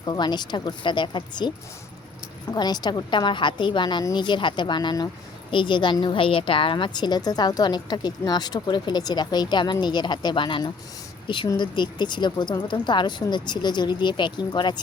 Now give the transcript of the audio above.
গণেশ ঠাকুরটা দেখাচ্ছি। গণেশ ঠাকুরটা আমার হাতেই বানানো, নিজের হাতে বানানো। এই যে গান্নু ভাইয়াটা, আর আমার ছেলে তো তাও তো অনেকটা নষ্ট করে ফেলেছে। দেখো এইটা আমার নিজের হাতে বানানো, কি সুন্দর দেখতে ছিল। প্রথম প্রথম তো আরও সুন্দর ছিল, জড়ি দিয়ে প্যাকিং করা।